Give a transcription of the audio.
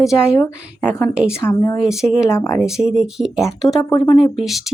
তো যাই হোক, এখন এই সামনেও এসে গেলাম, আর এসেই দেখি এতটা পরিমাণে বৃষ্টি।